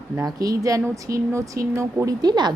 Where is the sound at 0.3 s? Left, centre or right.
Right.